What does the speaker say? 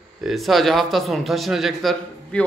Sadece hafta sonu taşınacaklar. Bir